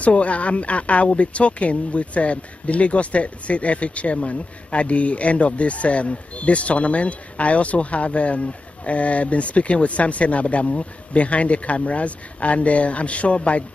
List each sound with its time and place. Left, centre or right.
0.0 s speech: left